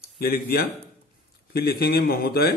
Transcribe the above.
ये लिख दिया। फिर लिखेंगे महोदय।